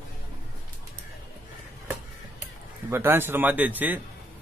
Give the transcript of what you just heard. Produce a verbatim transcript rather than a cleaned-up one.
இப்போ டிரான்சிஸ்டர் மாற்றியாச்சு.